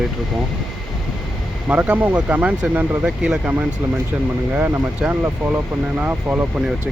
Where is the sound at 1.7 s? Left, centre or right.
Centre.